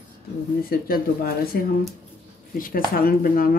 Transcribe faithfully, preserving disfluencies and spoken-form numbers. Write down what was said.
तो हमने सोचा दोबारा से हम फ़िश का सालन बनाना।